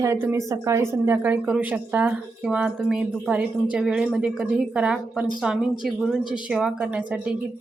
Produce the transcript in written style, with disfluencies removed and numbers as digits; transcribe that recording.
तुम्ही सकाळी संध्याकाळी करू शकता किंवा तुम्ही दुपारी तुमच्या वेळेमध्ये कधीही करा, पण स्वामींची गुरूंची सेवा करण्यासाठी ही.